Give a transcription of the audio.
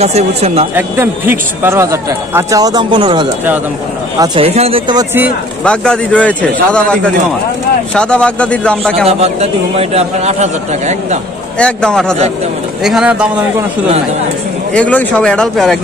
কাছে বুঝছেন না। একদম ফিক্স 12,000 টাকা। আর চাওয়া দাম 15,000। চাওয়া দাম 15,000। আচ্ছা, এখানে দেখতে পাচ্ছি বাগদাদি রয়েছে, সাদা বাগদাদি মামা। সাদা বাগদাদির দামটা কেমন? সাদা বাগদাদি হুমা এটা আপনার 8,000 টাকা একদম। একদম 8,000। এখানে আর দামাদামি কোনো সুযোগ নাই। এগুলো কি সব অ্যাডাল্ট পেয়ার?